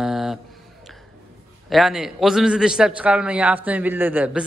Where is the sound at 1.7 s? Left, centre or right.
Centre.